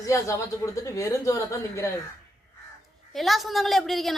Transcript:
சமைச்சு கொடுத்துட்டு வெறும் சோறை தான் திங்கிறாங்க. எல்லா சொந்தங்களும் எப்படி இருக்கீங்க?